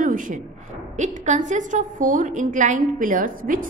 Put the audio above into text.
It consists of four inclined pillars which